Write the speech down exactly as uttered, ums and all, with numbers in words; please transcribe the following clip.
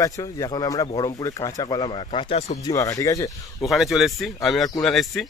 পাচ্ছ যে এখন আমরা বহরমপুরে কাঁচা কলা মাখা, কাঁচা সবজি মাখা, ঠিক আছে, ওখানে চলে এসেছি। আমি আর কুণাল এসেছি।